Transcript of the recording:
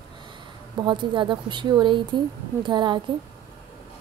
बहुत ही ज़्यादा खुशी हो रही थी घर आके।